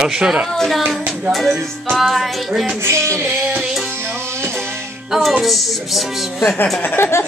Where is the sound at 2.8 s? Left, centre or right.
Right.